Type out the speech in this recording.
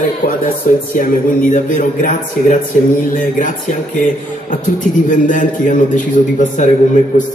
Qua adesso insieme, quindi davvero grazie, grazie mille, grazie anche a tutti i dipendenti che hanno deciso di passare con me questo.